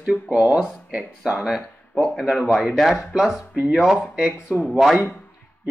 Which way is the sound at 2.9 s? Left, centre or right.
Centre.